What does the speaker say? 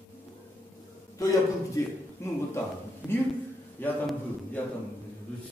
То я был где? Ну, вот там. Мир, я там был, я там.